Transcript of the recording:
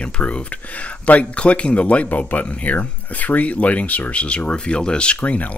Improved. By clicking the light bulb button here, three lighting sources are revealed as screen elements.